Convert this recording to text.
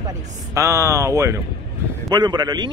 París. Ah, bueno. ¿Vuelven por aerolínea?